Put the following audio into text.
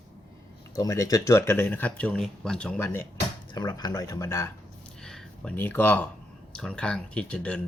ก็ไม่ได้จวดๆกันเลยนะครับ ช่วงนี้วันสองวันเนี่ยสำหรับฮานอยธรรมดา วันนี้ก็ค่อนข้างที่จะเดิน